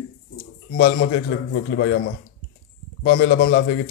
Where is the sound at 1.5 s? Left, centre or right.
Left.